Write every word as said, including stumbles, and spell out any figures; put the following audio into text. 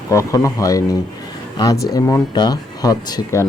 কখনো হয়নি। আজ এমনটা হচ্ছে কেন?